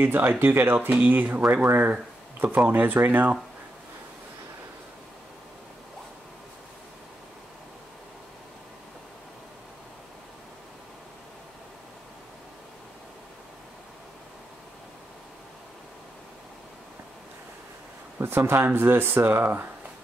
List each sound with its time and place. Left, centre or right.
0.0 s speech: right
18.2 s speech: right